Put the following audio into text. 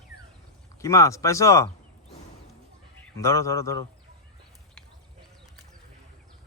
কি মাছ পাইছ? ধরো ধরো ধরো।